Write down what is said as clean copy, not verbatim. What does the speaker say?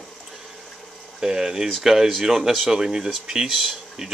And these guys, you don't necessarily need this piece.